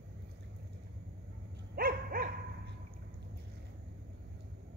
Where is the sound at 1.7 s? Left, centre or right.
Right.